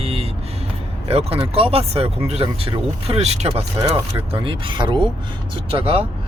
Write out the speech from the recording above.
이 에어컨을 꺼봤어요. 공조장치를 off를 시켜봤어요. 그랬더니 바로 숫자가